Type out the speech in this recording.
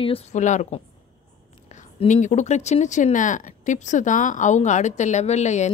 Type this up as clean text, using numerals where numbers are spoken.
யூஸ்ஃபுல்லாக இருக்கும். நீங்கள் கொடுக்குற சின்ன சின்ன டிப்ஸு தான் அவங்க அடுத்த லெவலில்.